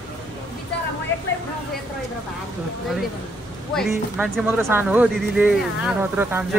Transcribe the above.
बिचरा म एक्लै उठाउँछु यत्रो यत्रो भार जहिले पनि। दिदी मान्छे मात्र सानो हो, दिदीले मेहनत र काम चाहिँ।